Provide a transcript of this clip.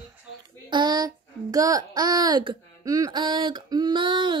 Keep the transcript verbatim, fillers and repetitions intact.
Uh, g, ugh, m, ugh, mug.